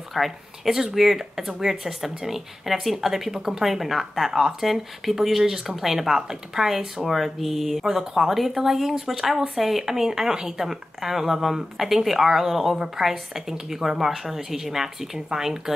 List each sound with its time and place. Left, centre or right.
0.1 s speech: centre